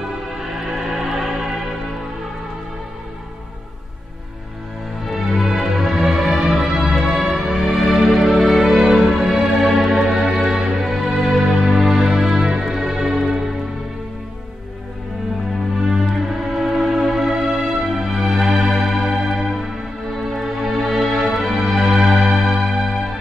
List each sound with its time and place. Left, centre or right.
0.4 s music: centre
5.0 s music: centre
15.9 s music: centre
18.7 s organ: centre
19.1 s music: centre